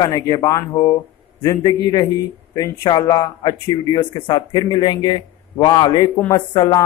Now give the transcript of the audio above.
निगहबान हो। ज़िंदगी रही तो इंशाअल्लाह अच्छी वीडियोस के साथ फिर मिलेंगे। वालेकुम अस्सलाम।